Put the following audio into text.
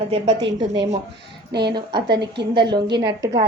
దెబ్బతింటుందేమో. నేను అతని కింద లొంగినట్టుగా.